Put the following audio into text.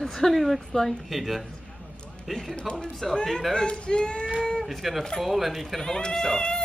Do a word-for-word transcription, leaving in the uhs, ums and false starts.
That's what he looks like. He does. He can hold himself. He knows he's gonna fall and he can hold himself.